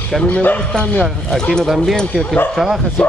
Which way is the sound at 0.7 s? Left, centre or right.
Centre.